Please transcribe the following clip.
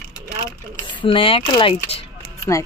Snake light, snake.